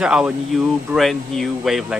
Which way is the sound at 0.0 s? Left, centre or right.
Centre.